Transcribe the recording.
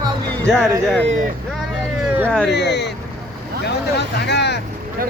जय हरी, जय हरी, जय हरी, जय हरी. गावाचं नाव सांगा.